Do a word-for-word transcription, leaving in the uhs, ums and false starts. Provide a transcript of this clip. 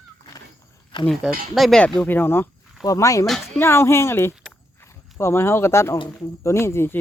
อันนี้ก็ได้แบบอยู่พี่น้องเนาะเพราะว่าไม้มันยาวแห้งอะไร เพราะมันเขาก็ตัดออกตัวนี้สิ